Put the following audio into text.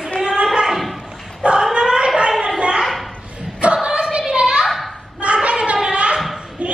救いのない会、とんでもない会になるぜ。心してみろよ。魔界のためなら。